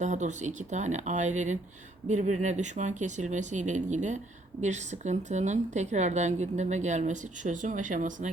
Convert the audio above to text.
Daha doğrusu iki tane ailenin birbirine düşman kesilmesiyle ilgili bir sıkıntının tekrardan gündeme gelmesi, çözüm aşamasına.